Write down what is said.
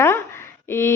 ఈ.